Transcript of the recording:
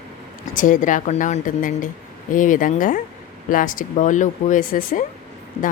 చేదు రాకుండా ఉంటుందండి. ఈ విధంగా ప్లాస్టిక్ బౌల్లో ఉప్పు వేసేసి.